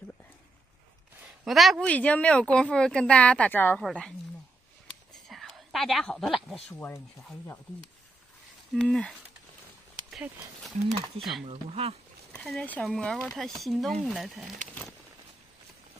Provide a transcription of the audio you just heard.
我大姑已经没有功夫跟大家打招呼了。嗯，大家好都懒得说了，你说还咬地。嗯呐，看看，嗯呐，这小蘑菇哈，看这小蘑菇，它心动了，它。